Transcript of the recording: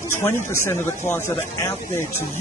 20% of the clients that are out there to